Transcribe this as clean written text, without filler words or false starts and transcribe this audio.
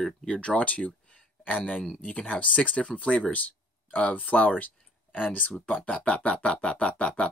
Your Drawtube, and then you can have 6 different flavors of flowers, and just bap, bap, bap, bap, bap, bap, bap, bap, bap.